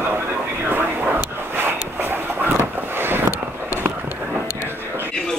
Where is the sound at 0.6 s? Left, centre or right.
Right.